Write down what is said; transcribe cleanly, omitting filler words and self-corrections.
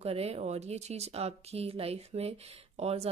करें और ये चीज़ आपकी लाइफ में और।